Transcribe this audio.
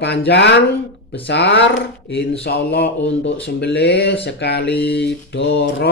Panjang, besar, insya Allah untuk sembelih sekali dorong.